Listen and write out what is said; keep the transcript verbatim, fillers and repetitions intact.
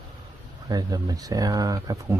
Bây giờ mình sẽ khắc phục.